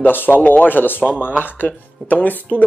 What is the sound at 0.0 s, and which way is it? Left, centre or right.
Speech, left.